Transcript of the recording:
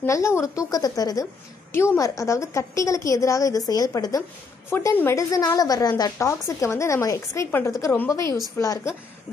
நல்ல ஒரு தூக்கத்தை தருது. டியூமர் அதாவது கட்டிகளுக்கு எதிராக இது செயல்படுது. ஃபுட் அண்ட் மெடிசனால் வர்ற அந்த டாக்ஸிக்கை வந்து நம்ம எக்ஸ்க்ரீட் பண்ணுறதுக்கு ரொம்பவே யூஸ்ஃபுல்லாக இருக்குது.